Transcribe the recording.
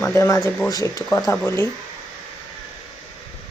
তোমাদের মাঝে বসে একটু কথা বলি।